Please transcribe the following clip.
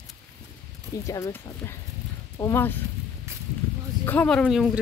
Idziemy sobie. O mas. Komar mnie ugryzł.